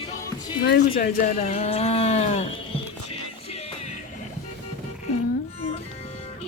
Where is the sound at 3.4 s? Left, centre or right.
Left.